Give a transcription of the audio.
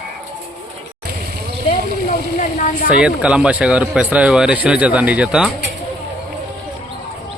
సయ్యద్ కలాం బాషా గారు పెసరావి వారి చిన్న జత అండి ఈ జత.